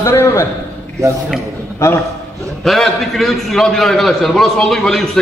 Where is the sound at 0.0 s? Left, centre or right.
Left.